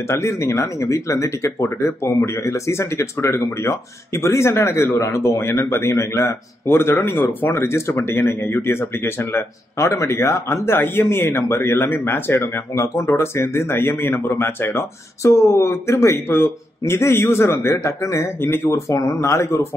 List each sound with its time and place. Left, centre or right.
0.1 s speech: left